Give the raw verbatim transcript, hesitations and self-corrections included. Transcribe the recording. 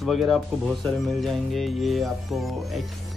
वगैरह आपको बहुत सारे मिल जाएंगे। ये आपको एक्स।